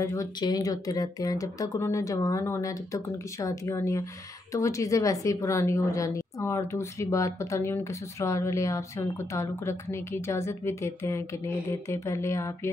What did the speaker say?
वो चेंज होते रहते हैं। जब तक उन्होंने जवान होना है, जब तक उनकी शादी होनी है, तो वो चीज़ें वैसे ही पुरानी हो जानी। और दूसरी बात, पता नहीं उनके ससुराल वाले आपसे उनको ताल्लुक़ रखने की इजाज़त भी देते हैं कि नहीं देते। पहले आप ये।